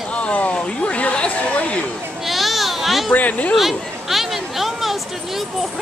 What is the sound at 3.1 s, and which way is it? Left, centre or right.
Speech, left.